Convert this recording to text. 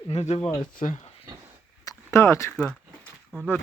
Називається. Тачка. Воно.